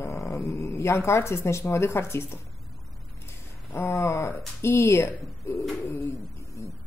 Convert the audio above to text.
Young Artists, значит, молодых артистов. И